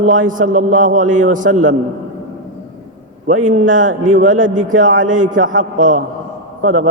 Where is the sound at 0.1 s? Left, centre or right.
Right.